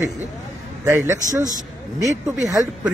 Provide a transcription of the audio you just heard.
The elections need to be held.